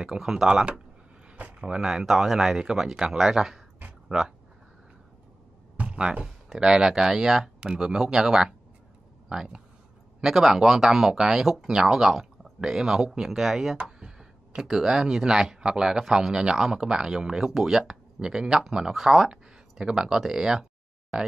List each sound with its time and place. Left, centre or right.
0.0 s speech: centre
1.3 s speech: right
2.0 s speech: centre
5.8 s speech: right; by 13.7 s centre
13.8 s a sound: centre
15.6 s speech: centre